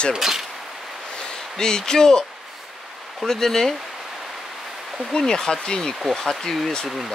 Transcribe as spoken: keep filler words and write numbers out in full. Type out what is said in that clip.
せるわ。で、一応これでね、ここに鉢にこう鉢植えするんだ。